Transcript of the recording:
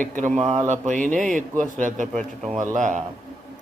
కార్యక్రమాలపైనే ఎక్కువ శ్రద్ధ పెట్టడం వల్ల.